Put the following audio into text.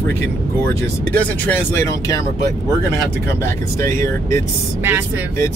Freaking gorgeous. It doesn't translate on camera, but we're gonna have to come back and stay here. It's massive.